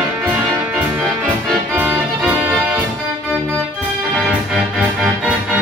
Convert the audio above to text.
(no speech)